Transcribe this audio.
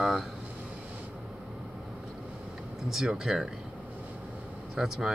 Concealed carry. So that's my